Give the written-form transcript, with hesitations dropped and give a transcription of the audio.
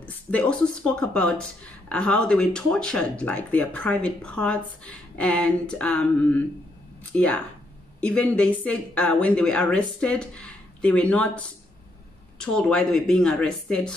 They also spoke about how they were tortured, like their private parts, and yeah, even they said when they were arrested, they were not told why they were being arrested.